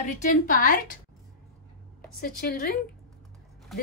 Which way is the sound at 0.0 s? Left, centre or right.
Left.